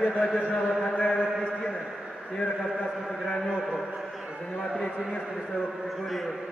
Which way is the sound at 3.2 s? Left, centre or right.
Centre.